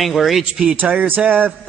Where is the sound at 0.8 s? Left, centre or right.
Right.